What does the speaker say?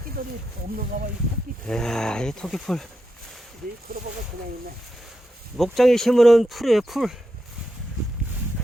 토끼들이 없는가 봐, 이 토끼. 이야, 이 토끼풀. 네잎클로버가 그냥 있네. 목장에 심어놓은 풀이에요, 풀.